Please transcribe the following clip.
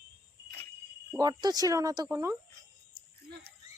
গর্ত ছিল না তো কোনো?